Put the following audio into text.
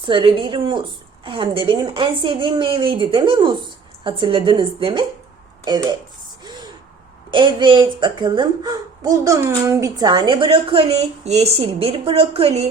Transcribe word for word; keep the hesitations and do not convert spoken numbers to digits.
Sarı bir muz. Hem de benim en sevdiğim meyveydi, değil mi muz? Hatırladınız değil mi? Evet. Evet, bakalım. Buldum bir tane brokoli. Yeşil bir brokoli.